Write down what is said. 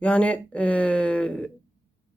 Yani.